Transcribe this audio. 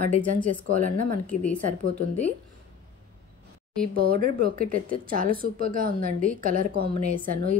Design చేసుకోవాలన్నా మనకి ఇది సరిపోతుంది. ఈ బార్డర్ బ్రోకెట్ అయితే చాలా సూపర్గా ఉందండి. Colour combination. ఈ